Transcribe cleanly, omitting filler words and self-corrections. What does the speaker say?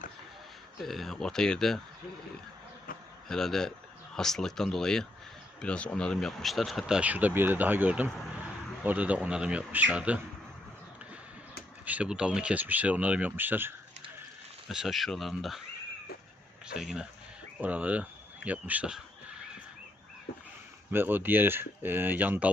Orta yerde herhalde hastalıktan dolayı biraz onarım yapmışlar. Hatta şurada bir yerde daha gördüm. Orada da onarım yapmışlardı. İşte bu dalını kesmişler, onarım yapmışlar. Mesela şuralarında güzel yine oraları yapmışlar. Ve o diğer yan dal.